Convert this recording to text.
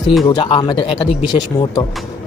স্ত্রী রোজা আহমেদের একাধিক বিশেষ মুহূর্ত।